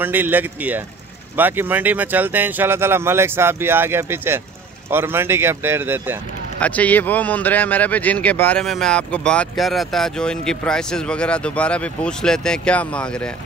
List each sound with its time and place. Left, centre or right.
0.0 s speech: centre
6.6 s a man's voice: centre